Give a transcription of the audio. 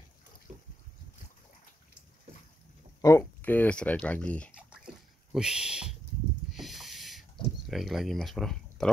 Oke, strike lagi. Wush. Strike lagi Mas Bro.